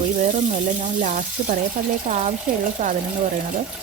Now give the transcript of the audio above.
വേറൊന്നുമല്ല, ഞാൻ ലാസ്റ്റ് പറയാം. അപ്പോൾ അതിലേക്ക് ആവശ്യമുള്ള സാധനം എന്ന് പറയുന്നത്